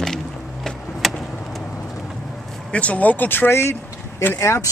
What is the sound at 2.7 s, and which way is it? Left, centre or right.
Speech, left.